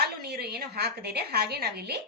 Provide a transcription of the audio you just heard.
ಹಾಲು ನೀರು ಏನು ಹಾಕದೇನೆ ಹಾಗೆ ನಾವಿಲ್ಲಿ.